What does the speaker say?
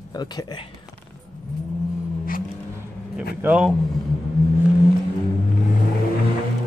Okay. Here we go.